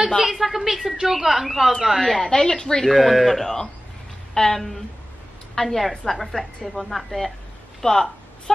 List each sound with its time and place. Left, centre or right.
0.2 s a woman's voice: centre
2.3 s speech: left
2.8 s a woman's voice: centre
7.8 s a sound: centre